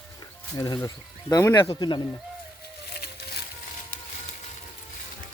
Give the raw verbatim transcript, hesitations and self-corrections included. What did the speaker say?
এই দেখেন দর্শক, দামুনি আছে, তুই নামিন না।